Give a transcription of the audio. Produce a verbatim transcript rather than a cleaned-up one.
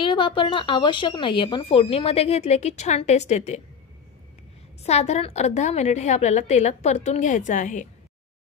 तीळ वापरणं आवश्यक नाहीये, पण फोडणीमध्ये घेतले की छान टेस्ट येते. साधारण अर्धा मिनिट हे आपल्याला तेलात परतून घ्यायचं आहे.